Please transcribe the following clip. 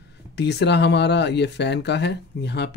तीसरा हमारा ये फ़ैन का है, यहाँ।